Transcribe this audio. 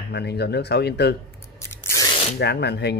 Màn hình giọt nước 6 inch 4. Dán màn hình.